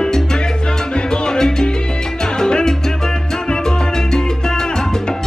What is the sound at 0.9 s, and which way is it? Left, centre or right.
Music, left.